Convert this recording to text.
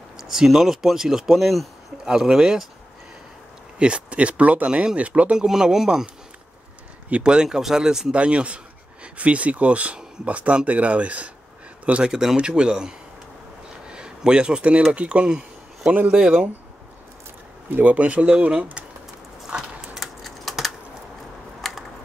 Si los ponen al revés, explotan, ¿eh? Explotan como una bomba y pueden causarles daños físicos bastante graves. Entonces hay que tener mucho cuidado. Voy a sostenerlo aquí con el dedo y le voy a poner soldadura.